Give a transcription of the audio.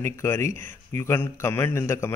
Any query, you can comment in the comment.